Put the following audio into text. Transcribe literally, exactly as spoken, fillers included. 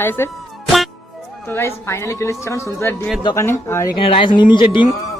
রাইসের। তো guys, finally চলে এসেছি এখন সন্তুদার ডিমের দোকানে, আর এখানে রাইস নিয়ে নিচে ডিম।